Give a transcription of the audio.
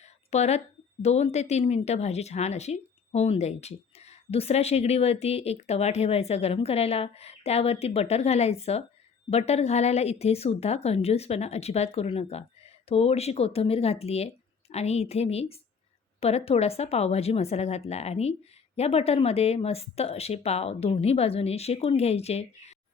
परत 2 ते 3 मिनटं भाजी छान अशी होऊन द्यायची. दुसऱ्या शेगडीवरती एक तवा ठेवायचा गरम करायला, त्यावरती बटर घालायचं. बटर घालायला इथेसुद्धा कंजूसपणा अजिबात करू नका. थोडीशी कोथिंबीर घातली आहे आणि इथे मी परत थोडासा पावभाजी मसाला घातला आणि या बटरमध्ये मस्त असे पाव दोन्ही बाजूने शेकून घ्यायचे.